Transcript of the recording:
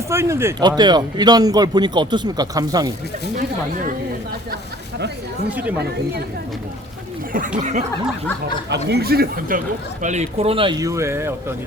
써 있는데. 어때요? 이런 걸 보니까 어떻습니까? 감상이. 공실이 많네요, 여기. 공실이 많아, 공실이 너무. 아, 공실이 많다고? 빨리 코로나 이후에 어떤.